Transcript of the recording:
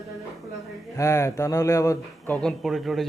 খোলা থাকে। হ্যাঁ, তা নাহলে আবার কখন পড়ে টড়ে।